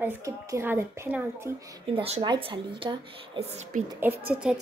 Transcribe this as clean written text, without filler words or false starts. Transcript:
Weil es gibt gerade Penalty in der Schweizer Liga. Es spielt FCZ.